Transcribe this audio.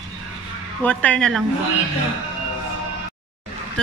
Water na lang po.